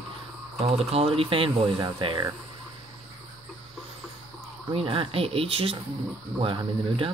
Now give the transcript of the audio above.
For all the Call of Duty fanboys out there. I mean, it's just what I'm in the mood to